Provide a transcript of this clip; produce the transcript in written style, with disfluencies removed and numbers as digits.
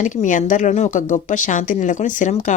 మీ అందరిలోనూ ఒక గొప్ప శాంతి నెలకొని స్థిరం.